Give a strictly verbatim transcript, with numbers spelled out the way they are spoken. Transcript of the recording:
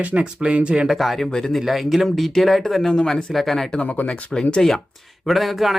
Explain ചെയ്യേണ്ട കാര്യം വരുന്നില്ല. എങ്കിലും ഡീറ്റെയിൽ ആയിട്ട് തന്നെ ഒന്ന് മനസ്സിലാക്കാനായിട്ട് നമുക്കൊന്ന് എക്സ്പ്ലെയിൻ ചെയ്യാം. ഇവിടെ നിങ്ങൾക്ക് കാണാൻ.